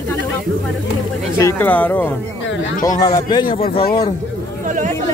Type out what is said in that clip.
Sí, claro. Con jalapeño, por favor.